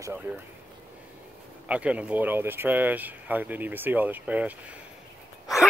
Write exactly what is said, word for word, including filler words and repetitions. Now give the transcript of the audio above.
Out here. I couldn't avoid all this trash. I didn't even see all this trash.